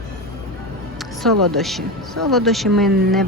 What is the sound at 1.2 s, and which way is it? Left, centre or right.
Speech, centre.